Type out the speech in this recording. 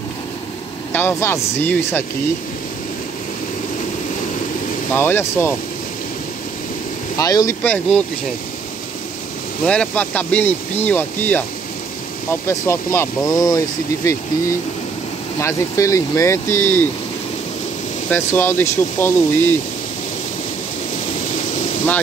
Tava vazio isso aqui. Mas olha só. Aí eu lhe pergunto, gente. Não era pra estar bem limpinho aqui, ó? Para o pessoal tomar banho, se divertir. Mas infelizmente o pessoal deixou poluir. Mas